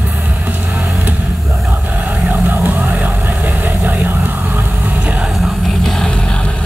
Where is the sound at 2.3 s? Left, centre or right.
Right.